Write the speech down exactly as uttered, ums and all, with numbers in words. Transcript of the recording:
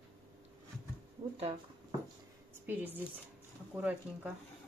Вот так. Теперь здесь аккуратненько.